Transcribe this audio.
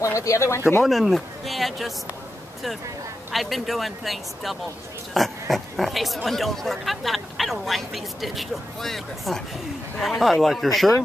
One with the other one? Good morning. Yeah, just to, I've been doing things double, just in case one don't work. I don't like these digital things. I like your shirt.